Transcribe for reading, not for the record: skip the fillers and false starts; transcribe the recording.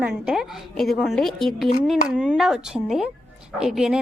అంటే ఇదిగోండి, ఈ గిన్నె నిండా వచ్చింది. ఈ గిన్నె.